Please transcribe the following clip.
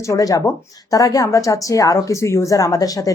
চলে যাব। তার আগে আমরা চাচ্ছি আরো কিছু ইউজার আমাদের সাথে।